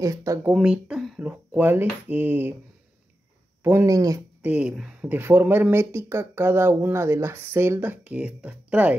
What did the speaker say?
Estas gomitas, los cuales ponen de forma hermética cada una de las celdas que estas trae.